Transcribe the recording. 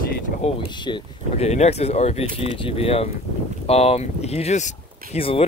Holy shit. Okay, next is RPG GBM. He's literally.